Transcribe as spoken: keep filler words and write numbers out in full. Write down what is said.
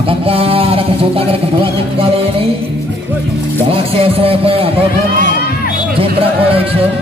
Akankah ada kejutan dari kedua tim kali ini? Galaxy S W P ataupun Citra Collection?